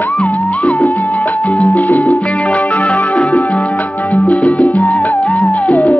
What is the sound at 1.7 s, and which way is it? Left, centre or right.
Music, left.